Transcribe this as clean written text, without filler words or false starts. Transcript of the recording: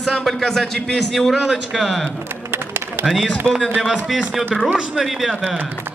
Ансамбль казачьей песни «Уралочка». Они исполнят для вас песню «Дружно, ребята».